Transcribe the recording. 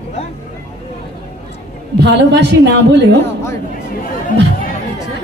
ভালোবাসি না বলেও।